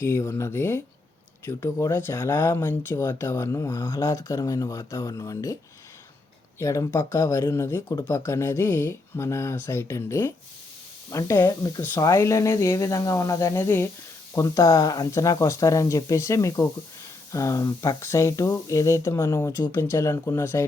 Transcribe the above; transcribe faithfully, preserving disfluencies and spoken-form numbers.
ఉన్నది. చుట్టూ కూడా చాలా మంచి వాతావరణం, ఆహ్లాదకరమైన వాతావరణం అండి. ఎడమ పక్క వరి ఉన్నది, కుడి పక్క అనేది మన సైట్ అండి. అంటే మీకు సాయిల్ అనేది ఏ విధంగా ఉన్నది అనేది కొంత అంచనాకు వస్తారని చెప్పేసి మీకు పక్క సైటు ఏదైతే మనం చూపించాలనుకున్న సైట్.